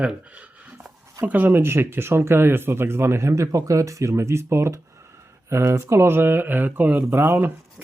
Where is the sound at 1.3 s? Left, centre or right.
Right.